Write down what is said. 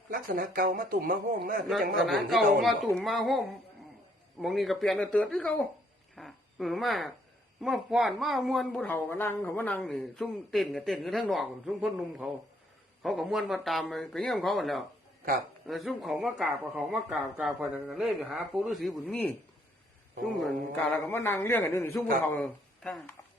ลักษณะเก่ามาตุ่มมาโฮมมาคือจังมา ลักษณะเก่ามาตุ่มมาโฮม หม่องนี้ก็เปลี่ยนเติดคือเก่า ค่ะ มาฟ้อนมาม่วน ผู้เฒ่าก็นั่ง เขามานั่งนี่ ซุมเต้นก็เต้นอยู่ทางนอก ซุมคนหนุ่มเขา เขาก็ม่วนมาตามไป ก็เยี่ยมเขาหมดแล้ว ครับ ซุมเขามากราบก็เขามากราบ กราบไปก็เลยไปหาปู่ฤาษีบุญมี ซุมเหมือนกราบแล้วก็มานั่งเรียงกันอยู่นี่ ซุมผู้เฒ่า ค่ะ